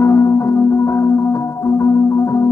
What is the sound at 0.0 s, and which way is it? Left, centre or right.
Music, left.